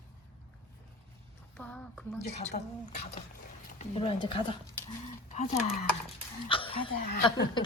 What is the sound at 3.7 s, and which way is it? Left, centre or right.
Speech, centre.